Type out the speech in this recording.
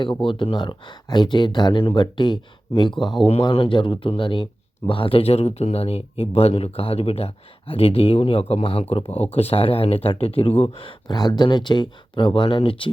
లేకపోతున్నారు. అయితే దానిని బట్టి మీకు అవమానం జరుగుతుందని, బాధ జరుగుతుందని ఇబ్బందులు కాదు బిడ్డ. అది దేవుని యొక్క మహాకృప. ఒక్కసారి ఆయన తట్టు తిరుగు, ప్రార్థన చేయి, ప్రభా నన్ను.